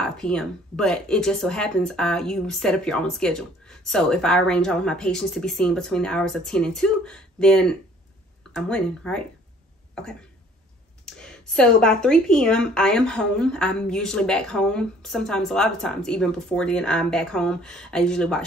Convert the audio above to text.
p.m. But it just so happens you set up your own schedule. So if I arrange all of my patients to be seen between the hours of 10 and 2, then I'm winning, right? Okay. So by 3 p.m., I am home. I'm usually back home. Sometimes, a lot of times, even before then, I'm back home. I usually watch